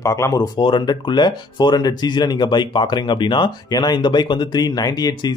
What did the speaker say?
பார்க்கலாம். ஒரு 400க்குள்ள 400 சிசியில் நீங்கள் பைக் பார்க்குறீங்க அப்படின்னா, ஏன்னா இந்த பைக் வந்து 398 சிசி.